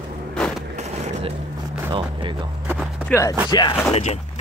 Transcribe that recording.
Where is it? Oh, there you go. Good job, Legend.